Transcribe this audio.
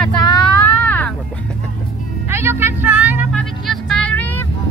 จ้า Hey, you can try นะ barbecue spare rib.